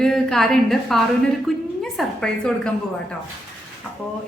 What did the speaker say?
ഒരു കാര്യമുണ്ട്, പാറുവിനൊരു കുഞ്ഞു സർപ്രൈസ് കൊടുക്കാൻ പോവാട്ടോ. അപ്പോൾ